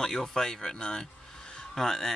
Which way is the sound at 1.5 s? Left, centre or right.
Centre.